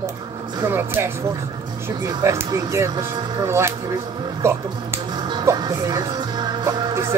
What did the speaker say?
This criminal task force should be investigating gas for criminal activities. Fuck them. Fuck the haters. Fuck this.